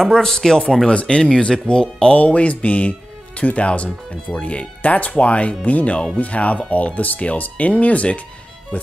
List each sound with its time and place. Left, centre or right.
0.0 s speech: centre
2.1 s speech: left